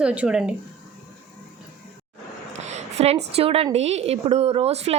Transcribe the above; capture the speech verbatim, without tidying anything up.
So చూడండి friends, చూడండి, ఇప్పుడు రోజ్ ఫ్లవర్.